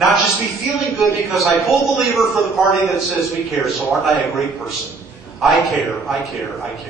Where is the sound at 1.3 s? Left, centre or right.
Centre.